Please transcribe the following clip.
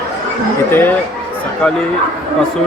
इथे सकाळीपासून.